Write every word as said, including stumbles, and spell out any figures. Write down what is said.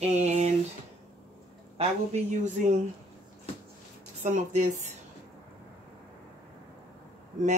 And I will be using some of this.